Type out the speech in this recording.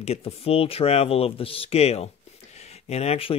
Get the full travel of the scale. And actually